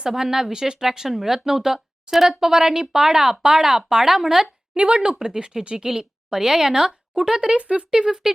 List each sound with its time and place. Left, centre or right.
0.1 s a woman's voice: centre
4.8 s a woman's voice: right
7.5 s speech: right
7.9 s speech: centre